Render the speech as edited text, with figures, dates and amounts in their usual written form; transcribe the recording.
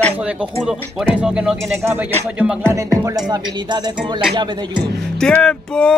Pedazo de cojudo, por eso que no tiene cabello. Soy yo McLaren, tengo las habilidades como la llave de judo. ¡Tiempo!